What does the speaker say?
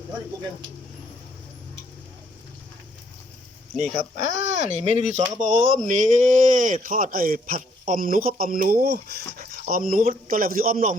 นี่ครับนี่เมนูที่สองครับผมนี่ทอดไอ้ผัดอ่อมหนูครับอ่อมหนู อ่อมหนูตอนแรกสิอ่อมน่อง